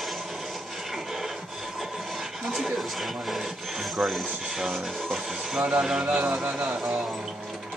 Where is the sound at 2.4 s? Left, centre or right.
Centre.